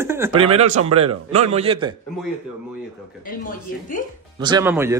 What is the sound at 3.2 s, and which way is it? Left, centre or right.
Speech, left.